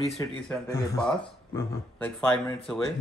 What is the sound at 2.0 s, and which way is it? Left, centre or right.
Speech, centre.